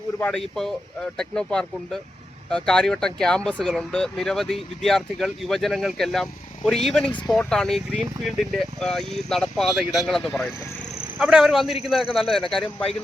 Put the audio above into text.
ഒരുപാട് ഇപ്പോൾ ടെക്നോ പാർക്കുണ്ട്, കാര്യവട്ടം ക്യാമ്പസുകളുണ്ട്. നിരവധി വിദ്യാർത്ഥികൾ, യുവജനങ്ങൾക്കെല്ലാം ഒരു ഈവനിങ് സ്പോട്ടാണ് ഈ ഗ്രീൻഫീൽഡിന്റെ ഈ നടപ്പാത ഇടങ്ങളെന്ന് പറയുന്നത്. അവിടെ അവർ വന്നിരിക്കുന്നതൊക്കെ നല്ലത് തന്നെ. കാര്യം.